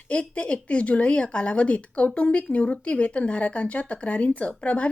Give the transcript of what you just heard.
1 ते 31 जुलै या कालावधीत कौटुंबिक निवृत्ती वेतनधारकांच्या तक्रारींचं प्रभावी.